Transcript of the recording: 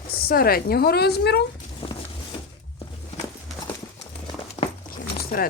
Середнього розміру. Середнього.